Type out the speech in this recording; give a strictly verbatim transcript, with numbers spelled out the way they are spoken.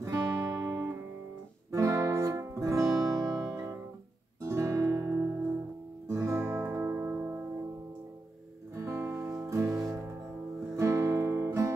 (no speech)